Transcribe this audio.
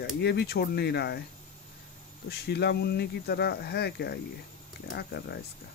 ये भी छोड़ नहीं रहा है। तो शीला मुन्नी की तरह है क्या ये, क्या कर रहा है इसका?